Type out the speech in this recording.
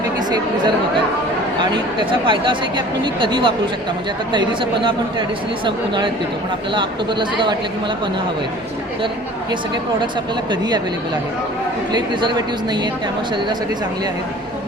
बऱ्यापैकी safe preserve होतात आणि त्याचा फायदा असा आहे की आपण तुम्ही कधी वापरू शकता. म्हणजे आता कैरीचं पन्हं आपण ट्रॅडिशनली उन्हाळ्यात पितो, पण आपल्याला ऑक्टोबरला सुद्धा वाटलं की मला पन्हं हवं आहे, तर हे सगळे प्रॉडक्ट्स आपल्याला कधीही अवेलेबल आहेत. कुठलेही प्रिझर्वेटिव्ज नाही आहेत, त्यामुळे शरीरासाठी चांगले आहेत.